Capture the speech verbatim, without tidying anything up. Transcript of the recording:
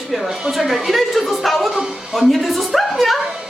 Śpiewać. Poczekaj, ile jeszcze zostało? To... O nie, to jest ostatnia!